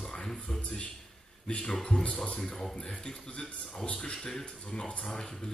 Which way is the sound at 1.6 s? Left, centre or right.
Centre.